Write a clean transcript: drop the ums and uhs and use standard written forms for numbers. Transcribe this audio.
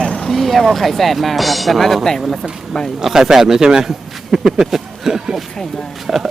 พี่แอมเอาไข่แฝดมาครับ แต่น่าจะแตกวันละสักใบ เอาไข่แฝดมาใช่ไหม พกไข่มา